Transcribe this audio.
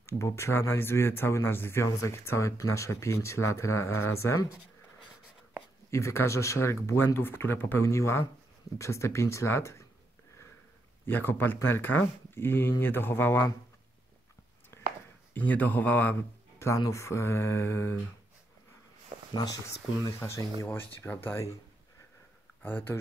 Bo przeanalizuje cały nasz związek, całe nasze 5 lat razem i wykaże szereg błędów, które popełniła przez te 5 lat jako partnerka i nie dochowała planów naszych wspólnych, naszej miłości, prawda? Ale to już